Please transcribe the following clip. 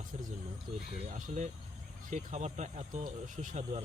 মাছের জন্য তৈরি করে। আসলে সেই খাবারটা এত সুস্বাদু আর।